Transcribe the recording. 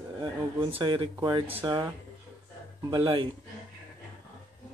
Ug unsay required sa balay.